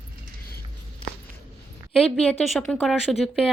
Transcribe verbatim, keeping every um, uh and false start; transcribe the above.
এই বিয়েতে শপিং করার সুযোগ পেয়ে।